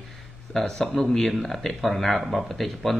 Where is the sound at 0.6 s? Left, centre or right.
Centre.